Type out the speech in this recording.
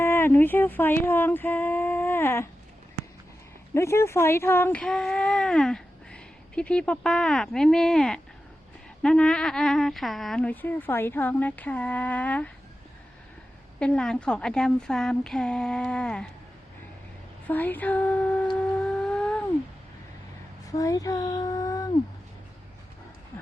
หนูชื่อฝอยทองค่ะ หนูชื่อฝอยทองค่ะ พี่พี่ป้าป้าแม่แม่ น้าน้าอาอาค่ะ หนูชื่อฝอยทองนะคะ เป็นหลานของอดัมฟาร์มค่ะ ฝอยทอง ฝอยทอง